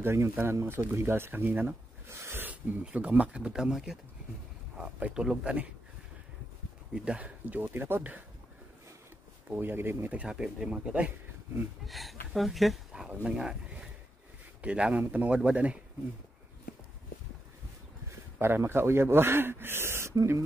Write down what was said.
Ganyan yung tanan mga sud higal sa kanginan, no. So gamak na bud mga cute. Pay tulog ta ni. Ida, duty na pod. Puya gid mga tagsapi diri mga cute ay. Okay. Saon man nga kailangan mo ta mawadwad ani. Para makauyab ba.